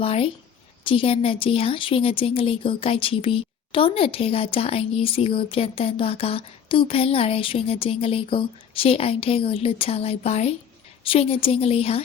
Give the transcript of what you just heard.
ပါတယ်။ကျီးကန်းနက်ကြီးဟာရွှေငကြင်းကလေးကိုကိုက်ချီပြီးတောနက်ထဲကကြာအိုင်ကြီးစီကိုပြန်တန်းသွားကသူဖမ်းလာတဲ့ရွှေငကြင်းကလေးကိုရေအိုင်ထဲကိုလွှတ်ချလိုက်ပါတယ်။ရွှေငကြင်းကလေးဟာ